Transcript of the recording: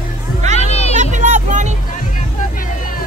Ronnie! Puppy love, Ronnie.